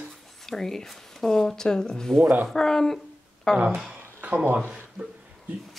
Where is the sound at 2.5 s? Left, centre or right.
Centre.